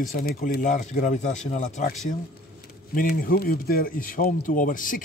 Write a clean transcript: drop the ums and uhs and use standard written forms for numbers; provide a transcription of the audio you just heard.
It's an equally large gravitational attraction, meaning Jupiter is home to over 6